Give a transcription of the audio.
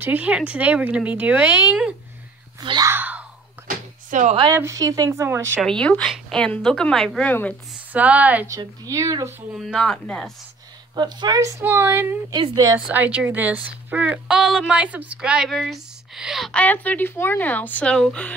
Here, and today we're going to be doing vlog. So I have a few things I want to show you, and look at my room. It's such a beautiful not mess. But first one is this. I drew this for all of my subscribers. I have 34 now, so.